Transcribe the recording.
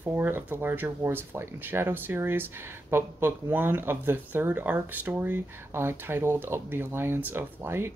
4 of the larger Wars of Light and Shadow series, but book 1 of the third arc story, titled The Alliance of Light.